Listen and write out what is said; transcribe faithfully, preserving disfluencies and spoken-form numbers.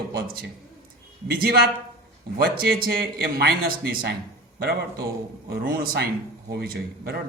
પદ છે. બીજી વાત, વચ્ચે છે એ માઇનસની સાઇન, બરાબર? તો ઋણ સાઇન હોવી જોઈએ, બરાબર?